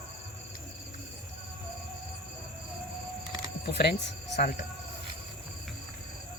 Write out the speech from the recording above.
ఉప్పు friends, salt.